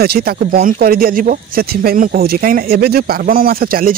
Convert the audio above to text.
ଅଛି, ତାକୁ ବନ୍ଦ କରିଦିଆଯିବ। ସେଥିପାଇଁ ମୁଁ କହୁଛି, କାହିଁକିନା ଏବେ ଯେଉଁ ପାର୍ବଣ ମାସ ଚାଲିଛି।